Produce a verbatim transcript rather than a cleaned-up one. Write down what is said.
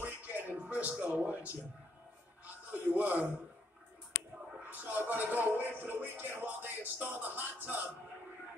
Weekend in Frisco, weren't you? I know you were. So I'm gonna go away for the weekend while they install the hot tub.